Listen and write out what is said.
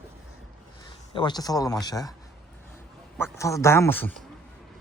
Yavaşça salalım aşağıya. Bak fazla dayanmasın.